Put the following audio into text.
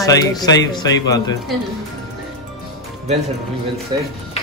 सही सही सही बात है। Well said, well said.